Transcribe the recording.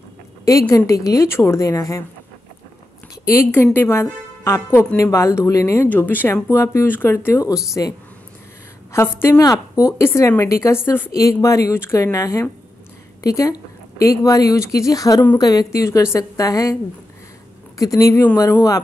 1 घंटे के लिए छोड़ देना है। 1 घंटे बाद आपको अपने बाल धो लेने हैं, जो भी शैम्पू आप यूज करते हो उससे। हफ्ते में आपको इस रेमेडी का सिर्फ एक बार यूज करना है, ठीक है। एक बार यूज कीजिए, हर उम्र का व्यक्ति यूज कर सकता है, कितनी भी उम्र हो। आप।